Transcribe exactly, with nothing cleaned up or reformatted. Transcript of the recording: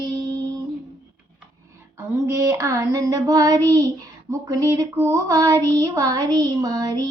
અંગે આનંદ ભારી, મુખ નિરખું વારી વારી મારી.